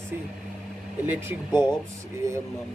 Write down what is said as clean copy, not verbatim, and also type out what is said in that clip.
Say electric bulbs.